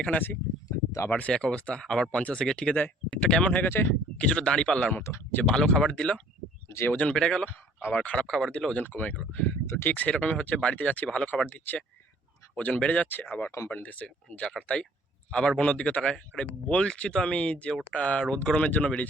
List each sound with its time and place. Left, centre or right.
0.0 s speech: left
3.7 s speech: left
4.2 s speech: centre
6.7 s speech: left
7.1 s speech: centre
7.4 s speech: left
8.0 s speech: centre
8.8 s speech: left
10.1 s speech: centre